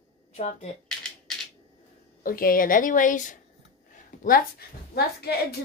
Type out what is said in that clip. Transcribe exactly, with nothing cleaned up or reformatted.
Dropped it. Okay, and anyways, let's let's get into